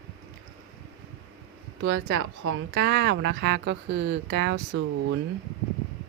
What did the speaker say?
ตัวจับของ 9 นะคะก็คือ 90